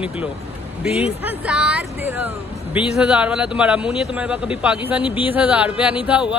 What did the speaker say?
निकलो। 20,000 दिरहम। 20,000 वाला तुम्हारा मुंह नहीं है, तुम्हारे पास कभी पाकिस्तानी 20,000 रुपया नहीं था हुआ।